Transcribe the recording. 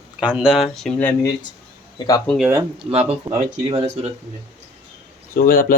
कांदा, शिमला मिर्च हे कापून घेऊया. मग आपण चिली बनायला सुरुवात करूया. सो आपला.